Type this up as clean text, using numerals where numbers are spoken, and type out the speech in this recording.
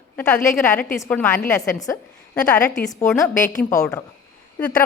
എന്നിട്ട് അതിലേക്ക് ഒരു അര teaspoon vanilla essence, എന്നിട്ട് അര teaspoon baking powder. ഇത് ഇത്ര.